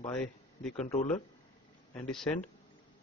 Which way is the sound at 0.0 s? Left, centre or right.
Centre.